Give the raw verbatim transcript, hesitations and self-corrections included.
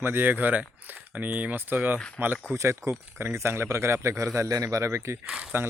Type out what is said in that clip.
मध्ये हे घर आहे आणि मस्त मालक खुश आहेत खूप, कारण की चांगल्या प्रकारे आपले घर झाले आणि बऱ्यापैकी चांगल्या.